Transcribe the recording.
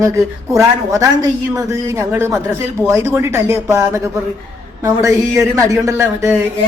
ഞങ്ങൾക്ക് ഖുർആൻ ഓതാൻ കഴിയുന്നത് ഞങ്ങൾ മദ്രസയിൽ പോയത് കൊണ്ടിട്ടല്ലേ ഇപ്പാ എന്നൊക്കെ പറഞ്ഞ് നമ്മുടെ ഈ ഒരു നടിയുണ്ടല്ലോ മറ്റേ.